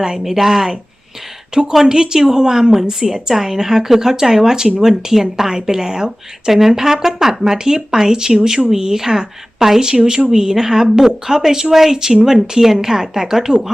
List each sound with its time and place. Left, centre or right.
0.3 s a woman's voice: centre